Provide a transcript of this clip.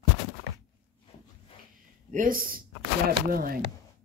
This, God willing,